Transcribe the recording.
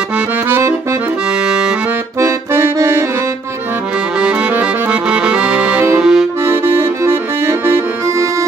(no speech)